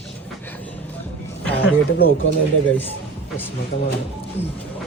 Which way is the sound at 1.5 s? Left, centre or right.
Left.